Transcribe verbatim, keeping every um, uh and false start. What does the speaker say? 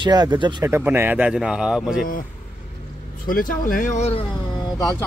गजब सेटअप बनाया था जना। हाँ मुझे छोले चावल हैं और दाल।